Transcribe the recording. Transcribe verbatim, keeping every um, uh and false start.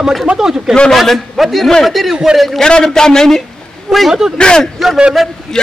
Matochupkei. Yololen. Matiri matiri korenyu. Kero kiptam naini. Wei. Yololen.